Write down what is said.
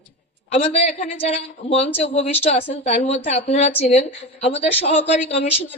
আমাদের এখানে যারা মঞ্চে উপবিষ্ট আছেন তার মধ্যে আপনারা চিনেন আমাদের সহকারী কমিশনার।